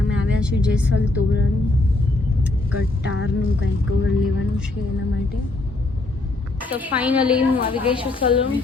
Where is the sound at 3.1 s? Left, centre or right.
Left.